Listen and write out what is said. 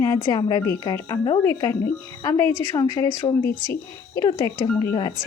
না যে আমরা বেকার, আমরাও বেকার নই। আমরা এই যে সংসারে শ্রম দিচ্ছি, এরও তো একটা মূল্য আছে।